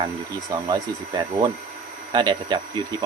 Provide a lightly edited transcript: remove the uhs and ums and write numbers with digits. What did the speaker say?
อยู่ที่ 248 โวลต์ ถ้าแดดจะจัดอยู่ที่